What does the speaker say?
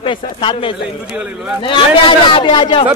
साथ में। नहीं, आप आ जाओ, आप आ जाओ।